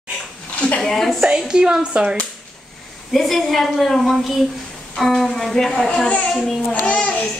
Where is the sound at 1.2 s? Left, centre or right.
Centre.